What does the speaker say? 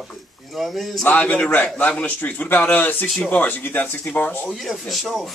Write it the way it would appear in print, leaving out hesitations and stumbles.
It. You know what I mean? It's live and direct, live on the streets. What about 16 bars? You get down 16 bars? Oh yeah, for sure.